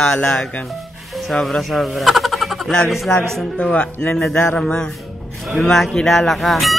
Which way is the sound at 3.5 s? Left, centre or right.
Centre.